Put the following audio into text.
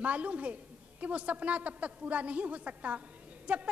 मालूम है कि वो सपना तब तक पूरा नहीं हो सकता जब तक।